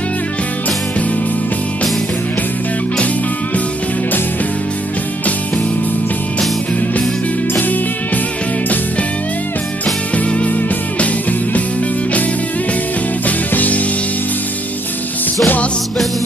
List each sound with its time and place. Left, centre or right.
10.1 s music: left
13.5 s music: left
15.4 s music: left